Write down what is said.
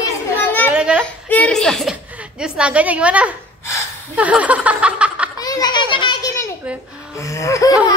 Gimana? Jurus naganya gimana? Ini naganya kayak gini nih.